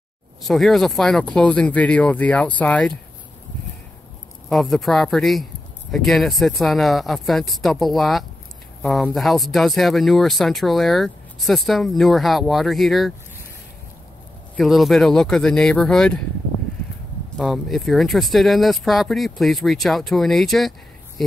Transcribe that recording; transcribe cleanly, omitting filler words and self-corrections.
So here's a final closing video of the outside of the property. Again, it sits on a fenced double lot. The house does have a newer central air system, newer hot water heater. Get a little bit of look of the neighborhood. If you're interested in this property, please reach out to an agent.